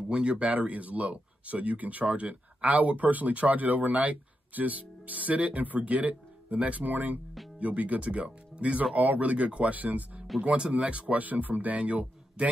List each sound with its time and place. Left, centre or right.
0.1 s speech: right